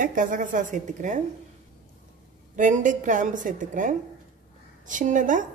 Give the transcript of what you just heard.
கசகசா சேர்த்துக்கிறேன். 2 கிராம்பு சேர்த்துக்கிறேன். சின்னதாக.